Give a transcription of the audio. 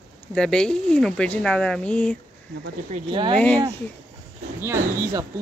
Ainda bem, não perdi nada na minha. Não pra ter perdido a linha lisa.